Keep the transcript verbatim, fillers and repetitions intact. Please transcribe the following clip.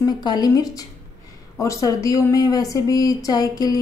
इसमें काली मिर्च, और सर्दियों में वैसे भी चाय के लिए।